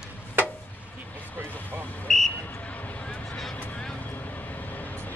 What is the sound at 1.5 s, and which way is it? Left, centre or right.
Vehicle, left.